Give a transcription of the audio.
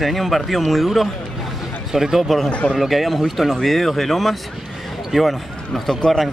Venía un partido muy duro, sobre todo por lo que habíamos visto en los videos de Lomas. Y bueno, nos tocó arrancar.